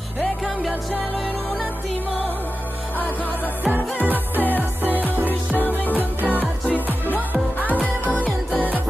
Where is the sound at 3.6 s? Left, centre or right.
Right.